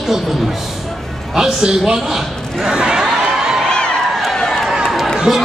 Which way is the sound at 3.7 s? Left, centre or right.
Centre.